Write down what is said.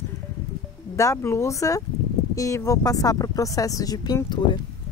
da blusa e vou passar para o processo de pintura.